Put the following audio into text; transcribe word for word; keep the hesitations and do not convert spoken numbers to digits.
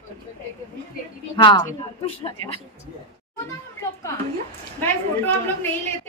हाँ। भाई, फोटो हम लोग नहीं लेते।